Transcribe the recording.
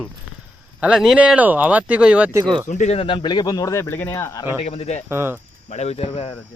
ಅಲ್ಲ, ನೀನೇ ಹೇಳು, ಅವತ್ತಿಗೂ ಇವತ್ತಿಗೂ. ಶುಂಠಿ ನಾನು ಬೆಳಿಗ್ಗೆ ಬಂದು ನೋಡಿದೆ, ಬೆಳಿಗ್ಗೆನೆ 6 ಗಂಟೆಗೆ ಬಂದಿದ್ದೆ. ಮಳೆ ಹೋಯ್ತಾ.